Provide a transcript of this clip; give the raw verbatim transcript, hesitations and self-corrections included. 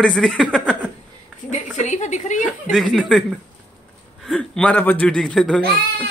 शरीफ शरीफ है, दिख रही है। दिख नहीं रही। मारा बज्जू ठीक थे तो यार।